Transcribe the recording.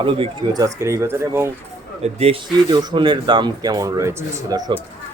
আলু বিক্রি হচ্ছে আজকের এই বাজারে এবং দেশি রসুনের দাম কেমন রয়েছে আজকে দর্শক।